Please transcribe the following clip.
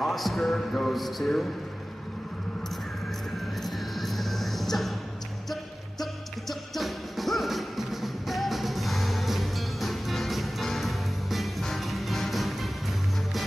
Oscar goes to.